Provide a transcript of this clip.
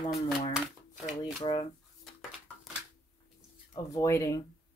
One more for Libra. Avoiding.